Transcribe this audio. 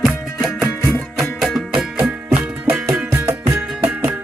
(no speech)